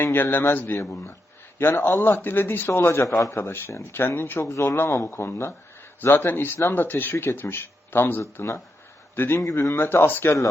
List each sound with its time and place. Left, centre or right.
0.0 s a man's voice: left
9.4 s speech: left
9.7 s a man's voice: left